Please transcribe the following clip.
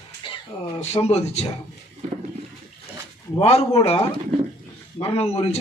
సంబోధించారు. వారు కూడా మరణం గురించి.